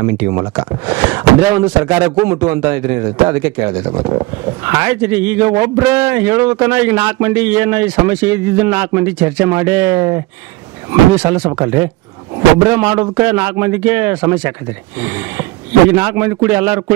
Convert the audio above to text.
ಗ್ರಾಮೀಣ ಟಿವಿ ಮೂಲಕ. ಅಂದ್ರೆ ಒಂದು ಸರ್ಕಾರಕ್ಕೂ ಮುಟ್ಟುವಂತ ಇದ್ರ ಇರುತ್ತೆ, ಅದಕ್ಕೆ ಕೇಳಿದೆ ತಮ್ಮ. ಆಯ್ತು ರೀ. ಈಗ ಒಬ್ರು ಹೇಳೋದಕ್ಕನ ಈಗ ನಾಲ್ಕು ಮಂದಿ ಏನು ಈ ಸಮಸ್ಯೆ ಇದ್ದಿದ್ದನ್ನ ನಾಲ್ಕು ಮಂದಿ ಚರ್ಚೆ ಮಾಡಿ ಮನವಿ ಸಲ್ಲಿಸ್ಬೇಕಲ್ರಿ. ಒಬ್ಬರೇ ಮಾಡೋದಕ್ಕೆ ನಾಲ್ಕು ಮಂದಿಗೆ ಸಮಸ್ಯೆ ಆಕತ್ರಿ. ಈಗ ನಾಲ್ಕು ಮಂದಿ ಕೂಡಿ ಎಲ್ಲಾರು ಕೂಡಿ.